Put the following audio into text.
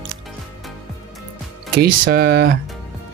Kisah.